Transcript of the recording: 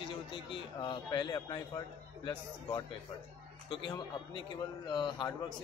चीज़ें होती है कि पहले अपना एफर्ट प्लस गॉड का एफर्ट, क्योंकि हम अपने केवल हार्डवर्क से।